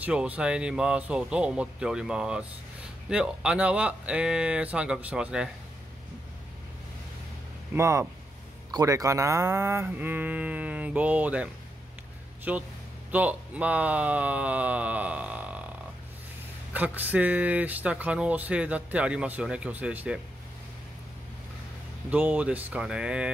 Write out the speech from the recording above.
を抑えに回そうと思っております。で、穴は、三角してますね。まあこれかな。ボーデンちょっとまあ覚醒した可能性だってありますよね。虚勢してどうですかね。